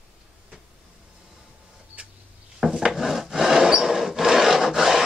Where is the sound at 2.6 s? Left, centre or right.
Centre.